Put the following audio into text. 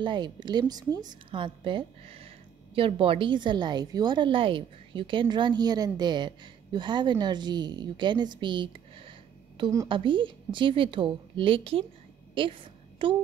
Alive. Limbs means हाथ पैर. Your body is alive. You are alive. You can run here and there. You have energy. You can speak. तुम अभी जीवित हो, लेकिन if two